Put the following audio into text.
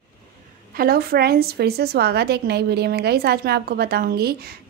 Hello friends, फिर से स्वागत है एक नई वीडियो में। गाइस आज मैं आपको बताऊंगी।